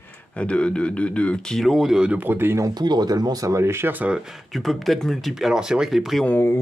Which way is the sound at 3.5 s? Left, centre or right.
Right.